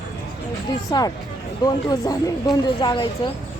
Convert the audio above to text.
दिवसाआड 2 दिवस झाले, 2 दिवस जागायचं.